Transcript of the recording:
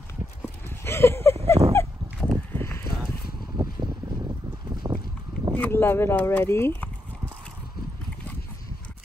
You love it already?